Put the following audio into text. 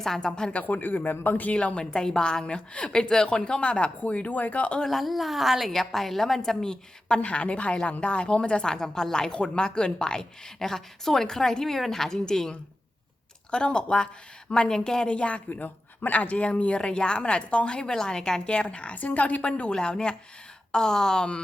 สานสัมพันธ์กับคนอื่นแบบบางทีเราเหมือนใจบางเนอะไปเจอคนเข้ามาแบบคุยด้วยก็เออลันลาอะไรอย่างเงี้ยไป แล้วมันจะมีปัญหาในภายหลังได้ เพราะมันจะสานสัมพันธ์หลายคนมากเกินไปนะคะ ส่วนใครที่มีปัญหาจริง ๆ ก็ต้องบอกว่ามันยังแก้ได้ยากอยู่เนอะมันอาจจะยังมีระยะ มันอาจจะต้องให้เวลาในการแก้ปัญหา ซึ่งเท่าที่เปิ้ลดูแล้วเนี่ย